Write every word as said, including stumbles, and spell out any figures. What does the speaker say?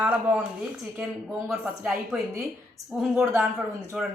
చాలా బాగుంది చికెన్ గోంగూర పచ్చడి. అయిపోయింది. స్పూన్ కూడా దాంట్లో ఉంది చూడండి.